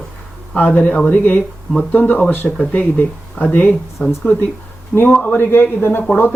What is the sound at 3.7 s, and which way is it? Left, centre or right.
Speech, centre.